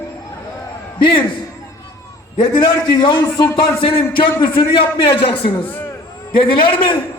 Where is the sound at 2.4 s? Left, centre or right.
Left.